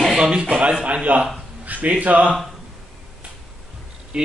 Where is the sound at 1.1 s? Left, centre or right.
Right.